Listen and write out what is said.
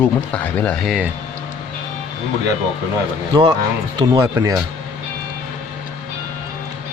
ลูกมันตายไปละเฮ้ มันบ่เหลือดอกตัวน้อยบัดนี้ เนาะ ตัวน้อยปะเนี่ย